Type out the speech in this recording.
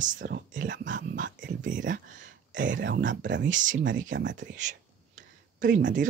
E la mamma Elvira era una bravissima ricamatrice. Prima di